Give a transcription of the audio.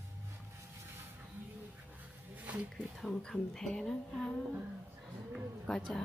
นี่คือทองคำแท้นะคะ ก็จะ